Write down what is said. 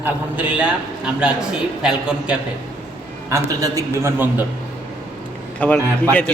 আলহামদুলিল্লাহ, আমরা আছি ফ্যালকন ক্যাফে, আন্তর্জাতিক বিমানবন্দর। খাবার কি?